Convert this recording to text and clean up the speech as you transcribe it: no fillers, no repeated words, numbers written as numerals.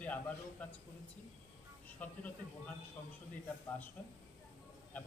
আবারও কাজ করেছি। 17-তে মহান সংসদে এটা পাশ হয়।